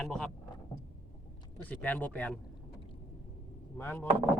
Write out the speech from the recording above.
นบ่ครับ มันสิแปลนบ่แปลน มานบ่